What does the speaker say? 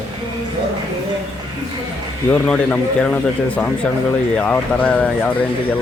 ಇವ್ರು ನೋಡಿ, ನಮ್ಮ ಕೇರಳದ ಸ್ವಾಮಿ ಶರಣಗಳು ಯಾವ ಥರ ಯಾವ ರೇಂಜಿಗೆಲ್ಲ.